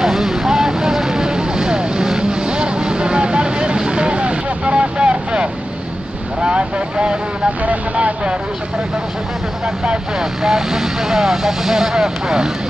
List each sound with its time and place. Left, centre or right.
0.0 s vehicle: centre; by 5.5 s right
6.4 s speech: right
7.6 s speech: right
10.4 s speech: centre